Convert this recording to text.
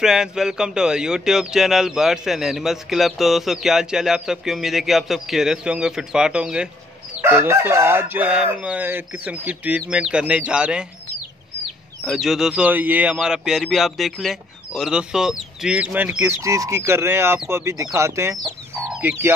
Friends, welcome to our YouTube channel birds and animals club. तो दोस्तों क्या हाल चाल है आप सबकी? उम्मीद है कि आप सब खैरियत से होंगे, फिटफाट होंगे। तो दोस्तों आज जो है हम एक किस्म की ट्रीटमेंट करने जा रहे हैं। जो दोस्तों ये हमारा पैर भी आप देख लें, और दोस्तों ट्रीटमेंट किस चीज़ की कर रहे हैं आपको अभी दिखाते हैं कि क्या।